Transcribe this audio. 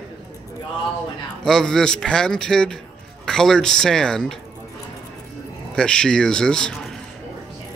Of this patented colored sand that she uses.